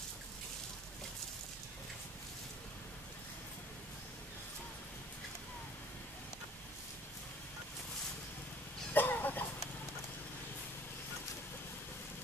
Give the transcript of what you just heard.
(no speech)